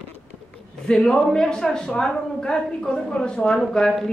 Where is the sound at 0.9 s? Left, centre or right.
Centre.